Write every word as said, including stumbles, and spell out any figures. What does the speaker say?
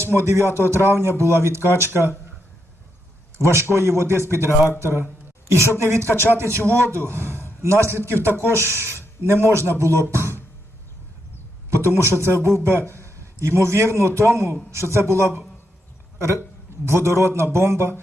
восьмого-дев'ятого травня була відкачка важкої води з-під реактора. І щоб не відкачати цю воду, наслідків також не можна було б, тому що це був би, ймовірно, тому, що це була б ре- водородна бомба.